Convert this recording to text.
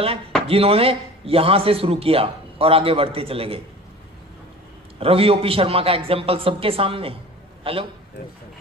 हैं जिन्होंने यहां से शुरू किया और आगे बढ़ते चले गए। रवि ओपी शर्मा का एग्जाम्पल सबके सामने। हेलो।